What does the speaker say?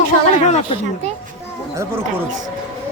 সবাই আমার সাথে।